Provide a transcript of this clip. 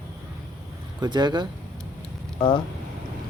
Kojaka. A.